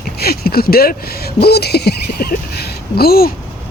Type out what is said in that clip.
Go there. Go there. Go.